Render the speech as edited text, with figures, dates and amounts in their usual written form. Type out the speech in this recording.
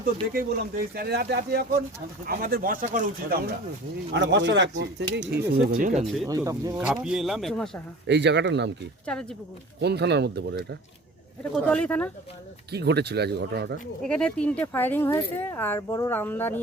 তো দেখেই বললাম তো এই স্যারের হাতে আছি এখন, আমাদের ভরসা করা উচিত, আমরা ভরসা রাখছি। ঠিক আছে, তো ঝাঁপিয়ে এলাম। ঝুমা সাহা। এই জায়গাটার নাম কি? চ্যাটার্জি পুকুর। কোন থানার মধ্যে পড়ে এটা? এটা কোতোয়ালি থানা। কি ঘটেছিল আজ ঘটনাটা? এখানে তিনটে ফায়ারিং হয়েছে আর বড় আমদানি।